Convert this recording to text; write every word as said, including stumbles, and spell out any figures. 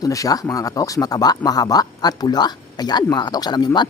Ito na siya, mga katoks, mataba, mahaba at pula. Ayan, mga katoks, alam niyo naman.